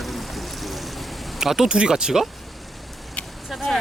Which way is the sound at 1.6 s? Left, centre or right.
Right.